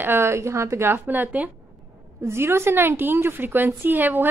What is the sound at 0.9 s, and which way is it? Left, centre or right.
Speech, right.